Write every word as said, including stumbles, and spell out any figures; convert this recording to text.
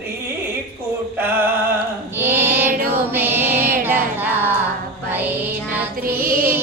త్రికూట. ఏడు మేడల పైన త్రీ.